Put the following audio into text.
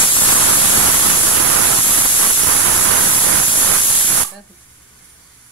(no speech)